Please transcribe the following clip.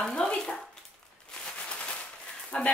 Novità. Vabbè,